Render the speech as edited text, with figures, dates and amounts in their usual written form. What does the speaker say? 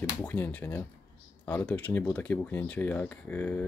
Buchnięcie, nie? Ale to jeszcze nie było takie buchnięcie jak